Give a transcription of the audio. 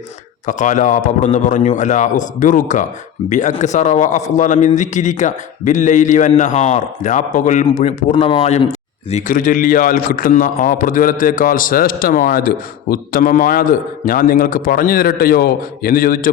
ഫഖാല, അപ്പോൾ അവിടുന്ന് പറഞ്ഞു, അലാ ഉഖ്ബിറുക ബി അക്സറ വ അഫ്ളല മിൻ ദിക്രിക ബില്ലൈലി വന്നഹാർ. രാപ്പകൽ പൂർണ്ണമായും ദിക്ർ ചൊല്ലിയാൽ കിട്ടുന്ന ആ പ്രതിഫലത്തേക്കാൾ ശ്രേഷ്ഠമായത്, ഉത്തമമായത് ഞാൻ നിങ്ങൾക്ക് പറഞ്ഞു തരട്ടെയോ എന്ന് ചോദിച്ച.